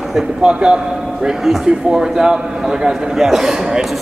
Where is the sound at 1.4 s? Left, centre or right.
Centre.